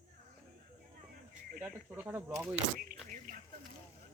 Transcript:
এটা একটা ছোটখাটো ব্লগ হয়ে যাবে।